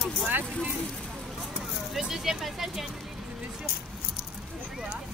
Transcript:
Le deuxième passage est annulé. C'était sûr. Pourquoi?